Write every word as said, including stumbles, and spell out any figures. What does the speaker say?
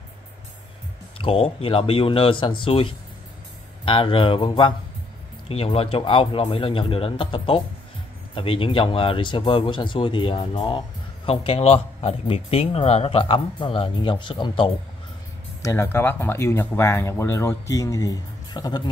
Cổ như là Pioneer, Sansui, a rờ vân vân. Những dòng loa châu Âu, loa Mỹ, loa Nhật đều đánh rất là tốt. Tại vì những dòng receiver của Sansui thì nó không kén loa và đặc biệt tiếng nó ra rất là ấm, nó là những dòng sức âm tụ. Nên là các bác mà yêu nhạc vàng, nhạc bolero chuyên thì rất là thích.